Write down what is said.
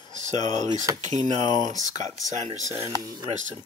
So Luis Aquino, Scott Sanderson, rest in